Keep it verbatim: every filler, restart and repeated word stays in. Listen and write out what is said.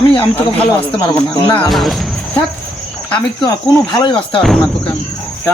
আমি আমি তোকে ভালোবাসতে পারবো না, না না, থাক, আমি তো কোনো ভালোই বাসতে পারবো না তোকে আমি।